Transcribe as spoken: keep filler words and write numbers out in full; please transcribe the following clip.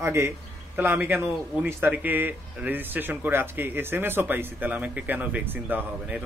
আগে, তাহলে আমি কেন উনিশ তারিখে রেজিস্ট্রেশন করে আজকে S M S O পাইছি, তাহলে আমাকে কেন ভ্যাকসিন দেওয়া হবে না? এটা।